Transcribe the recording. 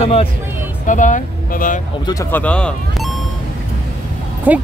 So much. Bye bye. Bye bye. 엄청 착하다.